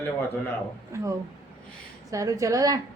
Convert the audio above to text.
એટલે વાંધો ના આવે. હો, સારું, ચલો.